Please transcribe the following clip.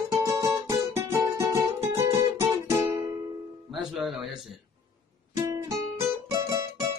Más suave la voy a hacer.